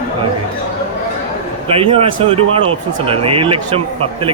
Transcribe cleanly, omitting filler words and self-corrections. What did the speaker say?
Okay. കഴിഞ്ഞ പ്രാവശ്യം ഒരുപാട് ഓപ്ഷൻസ് ഉണ്ടായിരുന്നു. 7 ലക്ഷം, 10.